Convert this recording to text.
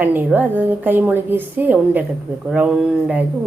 ತಣ್ಣೀರು ಅದು ಕೈ ಮುಳುಗಿಸಿ ಉಂಡೆ ಕಟ್ಟಬೇಕು ರೌಂಡಾಗಿ.